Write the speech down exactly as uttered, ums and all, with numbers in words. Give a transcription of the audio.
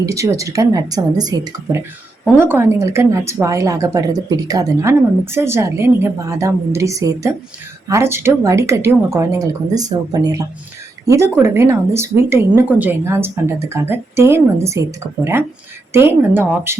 இடித்து வச்சுருக்க நட்ஸை வந்து சேர்த்துக்க போகிறேன். உங்கள் குழந்தைங்களுக்கு நட்ஸ் வாயில் அகப்படுறது பிடிக்காதுன்னா நம்ம மிக்சர் ஜார்லேயே நீங்கள் பாதாம், முந்திரி சேர்த்து அரைச்சிட்டு வடிகட்டி உங்கள் குழந்தைங்களுக்கு வந்து சர்வ் பண்ணிடலாம். இது கூடவே நான் வந்து ஸ்வீட்டை இன்னும் கொஞ்சம் என்ஹான்ஸ் பண்ணுறதுக்காக தேன் வந்து சேர்த்துக்க போகிறேன். தேன் வந்து ஆப்ஷன்.